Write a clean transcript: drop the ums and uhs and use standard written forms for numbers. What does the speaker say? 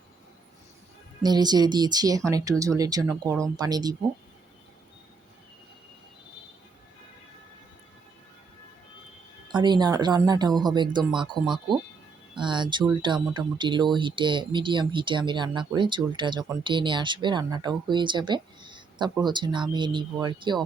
নেড়ে চেড়ে দিয়েছি। এখন একটু ঝোলের জন্য গরম পানি দিব। আর এই রান্নাটাও হবে একদম মাখো মাখো। ঝোলটা মোটামুটি লো হিটে, মিডিয়াম হিটে আমি রান্না করে ঝোলটা যখন টেনে আসবে রান্নাটাও হয়ে যাবে। তারপর হচ্ছে নামিয়ে নিব আর কি।